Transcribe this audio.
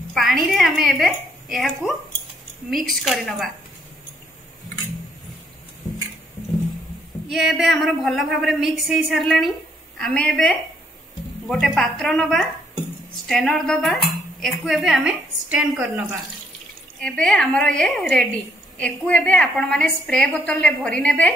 ପାଣିରେ ଆମେ ଏବେ ଏହାକୁ ମିକ୍ସ କରିନେବା। ଇଏ ଏବେ ଆମର ଭଲ ଭାବରେ ମିକ୍ସ ହେଇସାରିଲାଣି। ଆମେ ଏବେ ଗୋଟେ ପାତ୍ର ନେବା, ଷ୍ଟ୍ରେନର ଦେବା, ଏକୁ ଏବେ ଆମେ ଷ୍ଟ୍ରେନ୍ କରିନେବା। ଏବେ ଆମର ଇଏ ରେଡି। ଏକୁ ଏବେ ଆପଣମାନେ ସ୍ପ୍ରେ ବୋତଲରେ ଭରି ନେବେ।